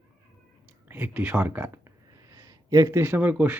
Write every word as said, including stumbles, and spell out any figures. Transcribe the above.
একটি সরকার। একত্রিশ নম্বর কোশ্চেন।